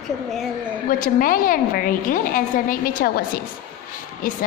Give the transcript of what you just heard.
Watermelon. Watermelon, very good. And the next picture, what's this? It's